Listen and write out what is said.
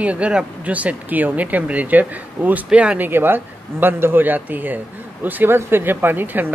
अगर आप जो सेट किए होंगे टेम्परेचर उस पर आने के बाद बंद हो जाती है। उसके बाद फिर जब पानी ठंडा।